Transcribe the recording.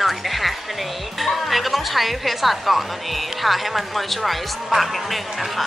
น่อยนะคะวันนี้ก็ต้องใช้เภสัชก่อนตอนนี้ทาให้มัน moisturize ปากนิดนึงนะคะ